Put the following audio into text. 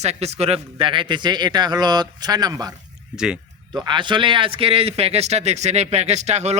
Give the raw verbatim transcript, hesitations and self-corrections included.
এক পিস করে দেখাইতেছে। এটা হলো ছয় নাম্বার। জি। তো আসলে আজকের এই প্যাকেজটা দেখছেন, এই প্যাকেজটা হলো।